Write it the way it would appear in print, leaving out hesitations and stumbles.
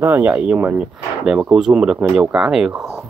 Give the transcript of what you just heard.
Rất là nhạy, nhưng mà để mà câu zoom mà được nhiều cá thì.